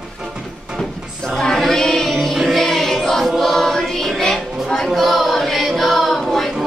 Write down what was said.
Staneni, Gospodine, oj koledo, moj.